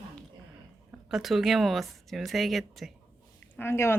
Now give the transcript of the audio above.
아까 두 개 먹었어. 지금 세 개째. 한 개만.